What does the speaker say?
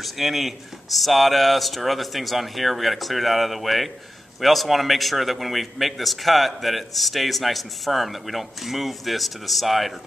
There's any sawdust or other things on here, we got to clear that out of the way. We also want to make sure that when we make this cut that it stays nice and firm, that we don't move this to the side or